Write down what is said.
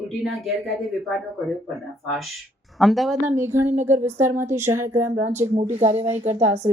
ઉલટીના ગેરકાયદે વેપારનો કર્યો પર્દાફાશ. અમદાવાદના મેઘાણીનગર વિસ્તારમાંથી શહેર ક્રાઇમ બ્રાન્ચે એક મોટી કાર્યવાહી કરતા આશરે